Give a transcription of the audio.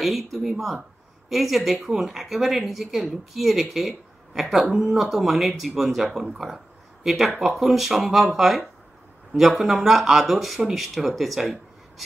এই তুমি মা। এই যে দেখুন, একেবারে নিজেকে লুকিয়ে রেখে একটা উন্নত মানের জীবনযাপন করা, এটা কখন সম্ভব হয়? যখন আমরা আদর্শনিষ্ঠ হতে চাই।